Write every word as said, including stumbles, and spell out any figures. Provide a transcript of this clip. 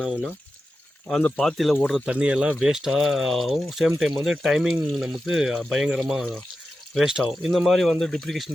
ஆகும்னா அந்த பாத்தியில் ஓடுற தண்ணியெல்லாம் வேஸ்ட்டாக ஆகும். சேம் டைம் வந்து டைமிங் நமக்கு பயங்கரமாக வேஸ்ட் ஆகும். இந்த மாதிரி வந்து டிப்ளிகேஷன்.